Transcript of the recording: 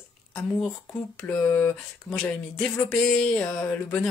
Amour, couple, comment j'avais mis, développer le bonheur.